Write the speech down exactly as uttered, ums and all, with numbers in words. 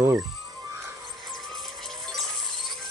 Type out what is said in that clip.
हो।